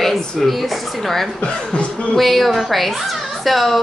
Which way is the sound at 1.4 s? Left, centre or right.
Left.